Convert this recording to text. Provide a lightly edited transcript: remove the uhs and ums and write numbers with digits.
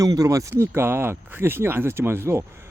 용도로만 쓰니까 크게 신경 안 썼지만서도.